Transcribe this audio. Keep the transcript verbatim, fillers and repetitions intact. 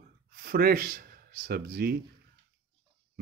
Fresh सब्जी।